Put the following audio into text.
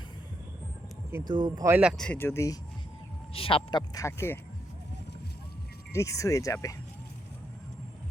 কিন্তু ভয় লাগছে যদি সাপ টাপ থাকে, রিস্ক হয়ে যাবে।